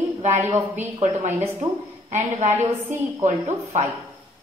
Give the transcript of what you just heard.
Value of b equal to minus 2 and value of c equal to 5.